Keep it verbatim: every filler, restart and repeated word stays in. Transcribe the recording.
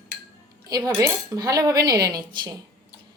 এভাবে ভালোভাবে নেড়ে নিচ্ছি।